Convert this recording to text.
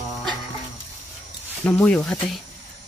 Nó mua hiểu hả tay.